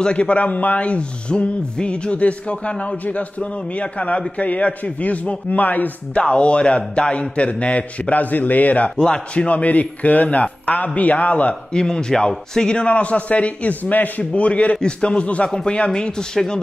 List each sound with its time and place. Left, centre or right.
0.0 s speech: left
6.1 s speech: left
11.7 s speech: centre; by 14.4 s left
14.4 s a man's voice: left